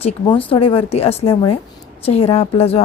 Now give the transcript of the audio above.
चिकबोन्स थोडे वरती असल्यामुळे चेहरा आपला जो.